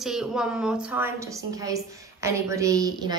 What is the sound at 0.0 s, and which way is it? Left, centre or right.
A woman's voice, centre.